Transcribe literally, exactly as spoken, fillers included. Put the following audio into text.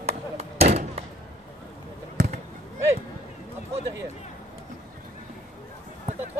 Hey, à trois derrière. À trois.